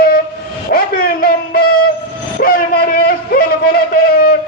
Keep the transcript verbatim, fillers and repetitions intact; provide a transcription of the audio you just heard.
অবিলম্বে প্রাইমারি স্কুলগুলোতে।